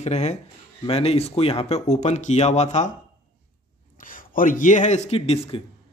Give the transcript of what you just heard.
रहे हैं, मैंने इसको यहाँ पे ओपन किया हुआ था और ये है इसकी डिस्क।